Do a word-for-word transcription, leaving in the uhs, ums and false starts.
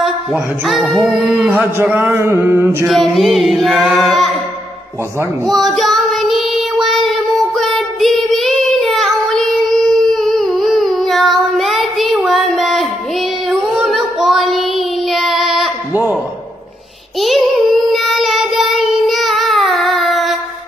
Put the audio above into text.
واهجرهم هجرا جميلا. وذرني وذرني والمكذبين أولي النعمة ومهلهم قليلا. الله. إن لدينا.